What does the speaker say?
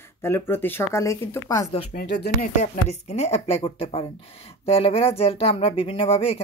তাহলে প্রতি সকালে কিন্তু 5-10 মিনিটের জন্য এটা আপনার স্কিনে অ্যাপ্লাই করতে পারেন। তো অ্যালোভেরা জেলটা আমরা বিভিন্নভাবে এখানে।